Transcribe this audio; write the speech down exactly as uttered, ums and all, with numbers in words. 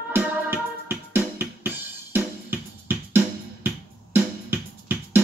(no speech)